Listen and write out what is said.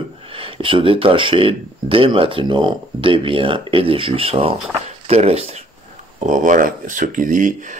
et se détacher dès maintenant des biens et des jouissances terrestres. On va voir ce qu'il dit.